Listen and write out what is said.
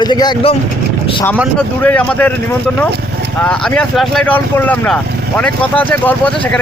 থেকে একদম সামান্য দূরেই আমাদের নিমন্ত্রণ। আমি আর flash light on করলাম না, অনেক কথা আছে, গল্প আছে, সেখানে।